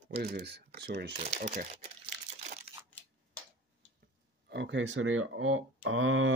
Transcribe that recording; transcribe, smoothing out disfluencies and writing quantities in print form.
What is this? Sword and shield. Okay. Okay, so they are all.